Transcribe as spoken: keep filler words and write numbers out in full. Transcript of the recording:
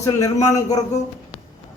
నిర్మాణం కొరకు.